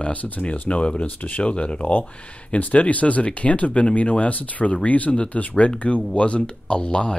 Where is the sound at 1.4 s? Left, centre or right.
Left.